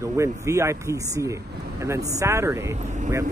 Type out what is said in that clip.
To win VIP seating. And then Saturday, we have